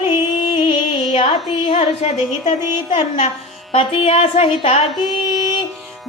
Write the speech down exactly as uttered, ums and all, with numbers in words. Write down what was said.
ಆತಿ ಹರ್ಷದಿ ಹಿತದಿ ತನ್ನ ಪತಿಯ ಸಹಿತಾಗಿ.